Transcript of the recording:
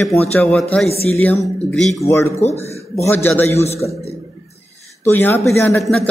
पहुंचा हुआ था, इसीलिए हम ग्रीक वर्ड को बहुत ज़्यादा यूज़ करते हैं। तो यहाँ पे ध्यान रखना,